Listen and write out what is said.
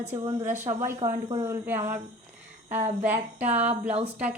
আছে বন্ধুরা, সবাই কমেন্ট করে বলবে আমার ব্যাগটা, ব্লাউজটা।